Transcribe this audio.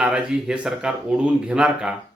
नाराजी हे सरकार ओढवून घेणार का?